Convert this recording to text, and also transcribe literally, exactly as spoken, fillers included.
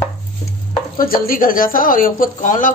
तो जल्दी गल जाता और ये बहुत कौन।